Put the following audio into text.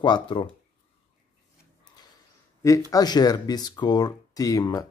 4 e Acerbis Core Team.